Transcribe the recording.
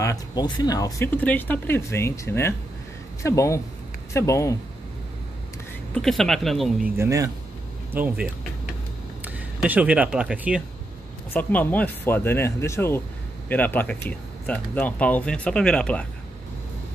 Bom sinal. 5-3 está presente, né? Isso é bom. Isso é bom. Por que essa máquina não liga, né? Vamos ver. Deixa eu virar a placa aqui. Só que uma mão é foda, né? Deixa eu virar a placa aqui. Tá, dá uma pausa, hein? Só pra virar a placa.